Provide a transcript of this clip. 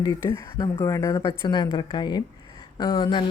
വേണ്ടിയിട്ട് നമുക്ക് വേണ്ടത് പച്ച നേന്ത്രക്കായും നല്ല.